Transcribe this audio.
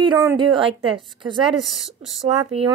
You don't do it like this, because that is sloppy. You